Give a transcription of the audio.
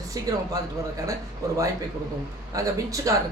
சீக்கிரம் பார்த்துட்டு வர்றதுக்கான ஒரு வாய்ப்பை கொடுக்கும். அங்கே மின்ச்சுக்கார்.